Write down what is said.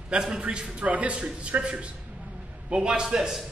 That's been preached throughout history, the scriptures. But watch this.